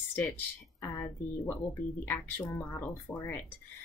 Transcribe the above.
Stitch what will be the actual model for it.